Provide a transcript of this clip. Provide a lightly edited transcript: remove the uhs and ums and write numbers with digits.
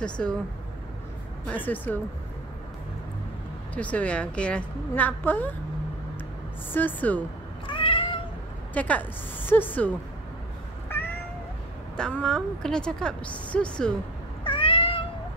Susu. Mak susu. Susu ya. Okey lah. Nak apa? Susu. Cakap susu. Tak mau, kena cakap susu.